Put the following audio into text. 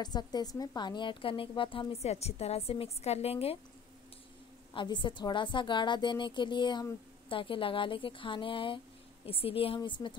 कर सकते हैं। इसमें पानी ऐड करने के बाद हम इसे अच्छी तरह से मिक्स कर लेंगे। अब इसे थोड़ा सा गाढ़ा देने के लिए हम, ताकि लगा लेके खाने आए, इसीलिए हम इसमें।